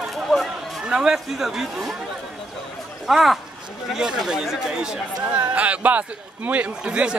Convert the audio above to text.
Una waste hizo vitu. Ah. Hiyo tu venye zitaisha. Ah, basi ziishe.